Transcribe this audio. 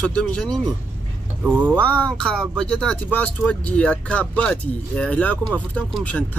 35mi. Waan ka bajataati baastu wajji akka abbaati ilaa 40,000 50,000.